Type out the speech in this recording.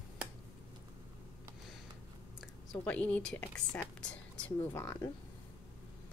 So what you need to accept to move on.